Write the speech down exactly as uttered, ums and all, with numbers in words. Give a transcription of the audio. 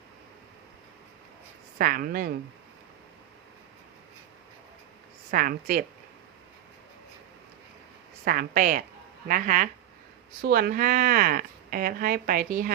สามหนึ่ง สามเจ็ด สามแปด นะคะ ส่วนห้าแอดให้ไปที่